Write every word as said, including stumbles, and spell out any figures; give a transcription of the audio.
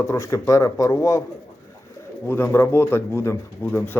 Трошки перепарував. Будемо працювати, будемо будем все.